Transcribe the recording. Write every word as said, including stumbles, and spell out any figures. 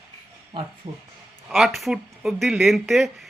আট ফুট। আট ফুট অবধি লেন্থে।